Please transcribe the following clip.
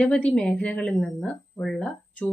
നിരവധി മേഖലകളിൽ നിന്ന് ഉള്ള.